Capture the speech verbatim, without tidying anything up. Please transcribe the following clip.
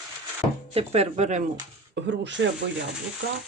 Тепер беремо груші або яблука.